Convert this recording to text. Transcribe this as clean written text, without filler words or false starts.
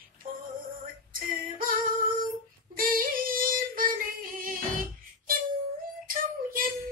போற்றுவோம் தேவனை என்றும்.